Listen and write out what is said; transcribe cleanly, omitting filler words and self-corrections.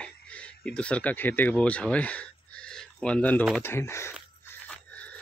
ये दूसर का खेते के बोझ हवे, वंदन ढोवत हैं।